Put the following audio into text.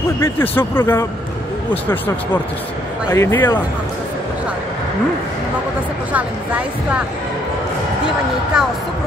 Kako je biti supruga uspešnog sportiste? A i nije lako. Ne mogu da se požalim. Ne mogu da se požalim, zaista. Divan je i kao suprug.